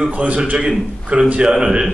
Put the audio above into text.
건설적인 그런 제안을.